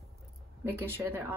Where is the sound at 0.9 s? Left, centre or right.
Centre.